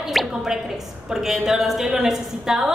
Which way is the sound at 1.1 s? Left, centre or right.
Centre.